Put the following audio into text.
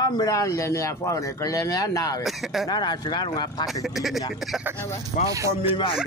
Mira leme ya fo ne ko leme ya nawe. Nara sigaru nga pat dinya. Ma ko mi ma.